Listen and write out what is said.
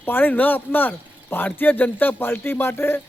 પાણી ન આપનાર ભારતીય જનતા પાર્ટી માટે.